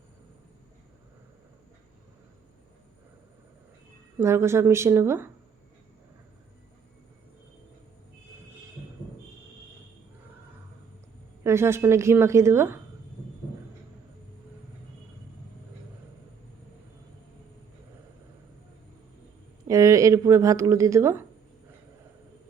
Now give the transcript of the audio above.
ভালো করে সব মিশিয়ে নেব। এবার সসপ্যানে ঘি মাখিয়ে দেবো। এর উপরে ভাতগুলো দিয়ে দেবো।